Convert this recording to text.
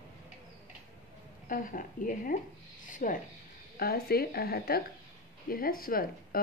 अह, यह है स्वर। अ से अह तक यह है स्वर।